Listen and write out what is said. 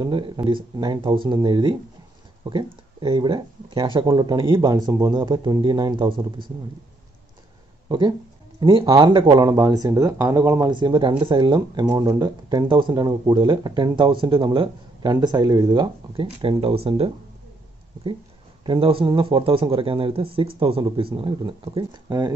29,000 എന്ന് എഴുതി. ഓക്കെ, ഇവിടെ ക്യാഷ് അക്കൗണ്ടിലോട്ടാണ് ഈ ബാലൻസും പോകുന്നത്. അപ്പോൾ 29,000 റുപ്പീസ് എന്ന് കാണിക്കും. ഓക്കെ, ഇനി ആറിന്റെ കോളമാണ് ബാലൻസ് ചെയ്യേണ്ടത്. ആറിന്റെ കോളം ബാലൻസ് ചെയ്യുമ്പോൾ രണ്ട് സൈഡിലും എമൗണ്ട് ഉണ്ട്. 10,000 ആണ് കൂടുതൽ. ആ 10,000 നമ്മൾ രണ്ട് സൈഡിലും എഴുതുക. Okay, 10,000. Okay, 10,000 നിന്ന് 4,000 കുറയ്ക്കാൻ നേരത്ത് 6,000 റുപ്പീസ് എന്നാണ് കിട്ടുന്നത്. ഓക്കെ.